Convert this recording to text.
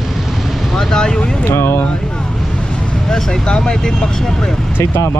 Mga dayo yun eh. Oo. Dayo. Yes, ay tama, ito yung box niya, pre. Saitama.